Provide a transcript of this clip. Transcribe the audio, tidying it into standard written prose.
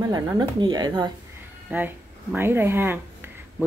Là nó nứt như vậy thôi. Đây, máy đây ha.